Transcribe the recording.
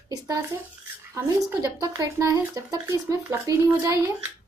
इस तरह से हमें इसको जब तक फेंटना है जब तक कि इसमें फ्लफी नहीं हो जाए ये।